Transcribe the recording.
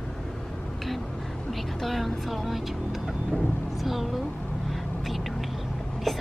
Kan mereka tuh emang selalu macam tu, selalu tidur di.